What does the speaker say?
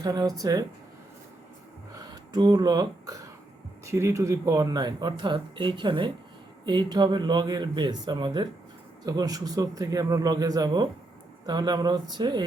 এখানে হচ্ছে 2 log 3 to the power 9, অর্থাৎ এইখানে এইটা হবে লগের বেস। আমাদের যখন সূচক থেকে আমরা লগে যাব, তাহলে আমরা হচ্ছে।